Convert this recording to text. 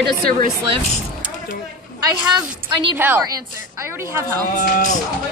Does Cerberus live? I need one more answer. I already have hell.